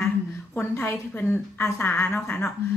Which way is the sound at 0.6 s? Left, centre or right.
Left.